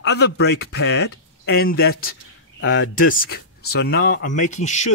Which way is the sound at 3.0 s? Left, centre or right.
Left.